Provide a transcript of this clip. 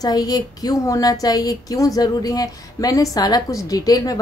चाहिए, क्यों होना चाहिए, क्यों ज़रूरी है, मैंने सारा कुछ डिटेल में।